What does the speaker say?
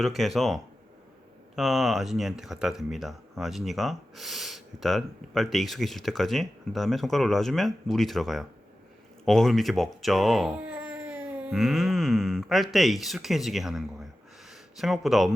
이렇게 해서 자, 아진이한테 갖다 댑니다. 아진이가 일단 빨대 익숙해질 때까지 한 다음에 손가락을 놔주면 물이 들어가요. 그럼 이렇게 먹죠. 빨대에 익숙해지게 하는 거예요. 생각보다.